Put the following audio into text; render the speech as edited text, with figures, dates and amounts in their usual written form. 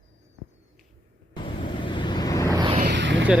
Ini.